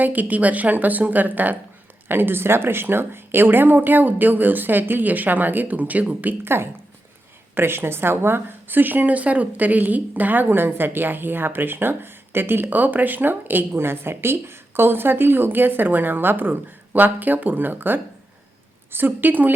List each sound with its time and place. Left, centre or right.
0.0 s a woman's voice: right
6.4 s a woman's voice: right